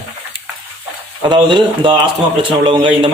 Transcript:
அதாவது இந்த ஆஸ்துமா பிரச்சனை உள்ளவங்க இந்த.